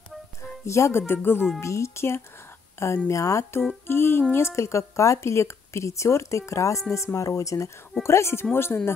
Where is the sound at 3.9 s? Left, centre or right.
Left.